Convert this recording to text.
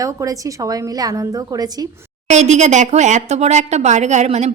করেছি, সবাই মিলে আনন্দও করেছি। এইদিকে দেখো এত বড় একটা বার্গার, মানে।